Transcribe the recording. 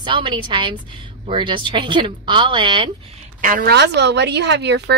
So many times. We're just trying to get them all in. And Roswell, what do you have your